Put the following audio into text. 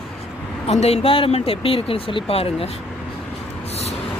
அந்த என்வாயர்மெண்ட் எப்படி இருக்குன்னு சொல்லி பாருங்கள்.